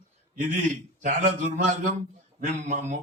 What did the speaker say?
ఇది చాలా దుర్మార్గం. మేము మా